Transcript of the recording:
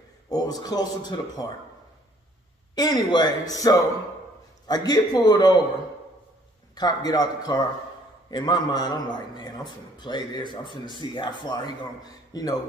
Or it was closer to the park. Anyway, so I get pulled over. Cop get out the car. In my mind, I'm like, man, I'm finna play this. I'm finna see how far he gonna, you know,